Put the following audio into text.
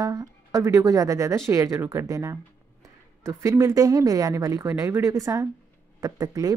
और वीडियो को ज़्यादा से ज़्यादा शेयर ज़रूर कर देना। तो फिर मिलते हैं मेरे आने वाली कोई नई वीडियो के साथ। तब तक के लिए।